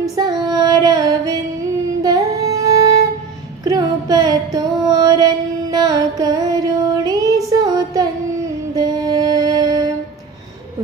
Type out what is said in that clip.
ಸಾರವಿಂದ ಕೃಪೆ ತೋರನ್ನ ಕರುಣಿಸು ತಂದ.